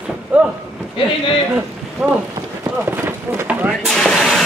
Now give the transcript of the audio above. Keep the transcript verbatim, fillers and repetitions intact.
Oh. Get in there. Oh. Oh. Right.